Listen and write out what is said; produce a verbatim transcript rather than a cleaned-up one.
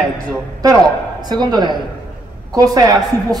Mezzo. Però, secondo lei, cosa si può